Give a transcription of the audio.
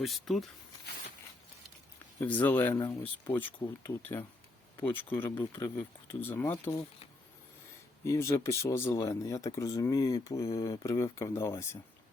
Ось тут в зелене, ось почку тут я почкою робив прививку, тут заматував. І вже пішло зелене. Я так розумію, прививка вдалася.